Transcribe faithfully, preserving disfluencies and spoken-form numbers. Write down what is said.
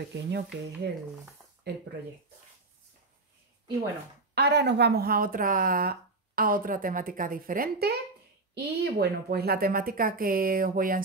Pequeño que es el, el proyecto. Y bueno, ahora nos vamos a otra, a otra temática diferente. Y bueno, pues la temática que os voy a